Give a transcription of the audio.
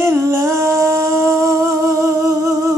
Love.